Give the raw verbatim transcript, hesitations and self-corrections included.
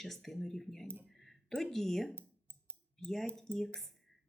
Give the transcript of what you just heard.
Частину рівняння. Тоді п'ять ікс.